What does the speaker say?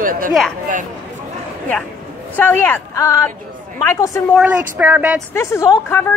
It. Yeah. Yeah. So yeah, Michelson-Morley experiments. This is all covered.